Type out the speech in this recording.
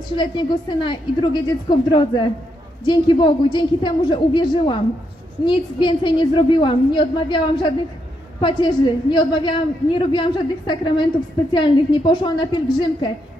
Trzyletniego syna i drugie dziecko w drodze. Dzięki Bogu, dzięki temu, że uwierzyłam. Nic więcej nie zrobiłam, nie odmawiałam żadnych pacierzy, nie odmawiałam, nie robiłam żadnych sakramentów specjalnych, nie poszłam na pielgrzymkę.